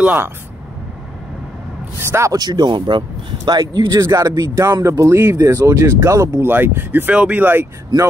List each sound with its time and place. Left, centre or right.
0.0 s speech: right
2.0 s speech: right
2.3 s speech: right
4.0 s speech: right
6.4 s speech: right